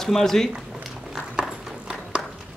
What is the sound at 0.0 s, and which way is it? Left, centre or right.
Speech, centre.